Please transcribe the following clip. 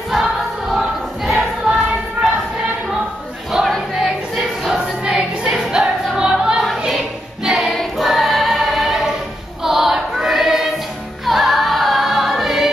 There's the lions, the brass animal, 40 figure six, ghosts and figure six, birds are more he make way for Prince Ali.